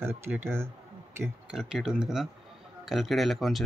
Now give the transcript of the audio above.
Calculator, okay, calculator ఉంది కదా, calculator ఎలా కౌంట్.